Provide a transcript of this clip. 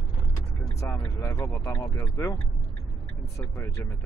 Skręcamy w lewo, bo tam objazd był, więc sobie pojedziemy.